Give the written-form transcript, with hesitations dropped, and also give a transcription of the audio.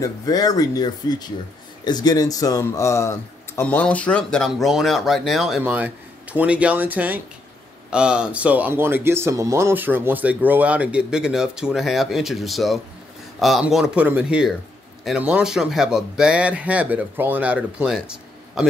The very near future is getting some Amano shrimp that I'm growing out right now in my 20-gallon tank. So I'm going to get some Amano shrimp once they grow out and get big enough, 2.5 inches or so. I'm going to put them in here. And Amano shrimp have a bad habit of crawling out of the plants.